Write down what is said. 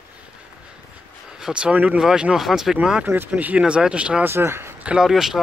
Vor 2 Minuten war ich noch Wandsbek Markt und jetzt bin ich hier in der Seitenstraße, Claudiusstraße.